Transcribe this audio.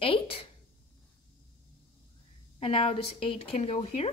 8. And now this 8 can go here.